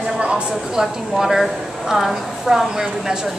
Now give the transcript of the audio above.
And then we're also collecting water from where we measure the